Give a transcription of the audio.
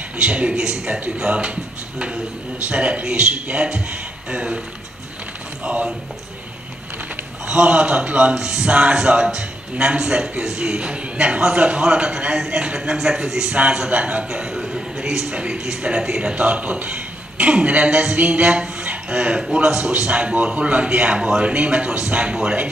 És előkészítettük a szereplésüket. A halhatatlan század nemzetközi, nem, halhatatlan ezred nemzetközi századának résztvevői tiszteletére tartott rendezvényre. Olaszországból, Hollandiából, Németországból,